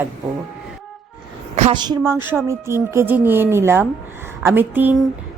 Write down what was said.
রাখবো। খাসির মাংস আমি 3 কেজি নিয়ে নিলাম। আমি 3